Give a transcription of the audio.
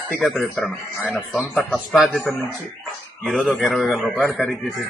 వ్యక్తిగత వితరణ ఆయన సొంత కష్టార్జితం నుంచి ఈ రోజు ఒక 20,000 రూపాయలు ఖరీదు చేసే.